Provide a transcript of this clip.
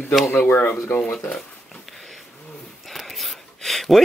Don't know where I was going with that. What?